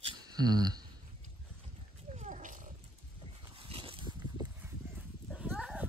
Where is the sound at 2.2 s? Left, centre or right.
Right.